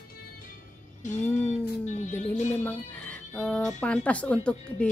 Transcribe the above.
Dan ini memang pantas untuk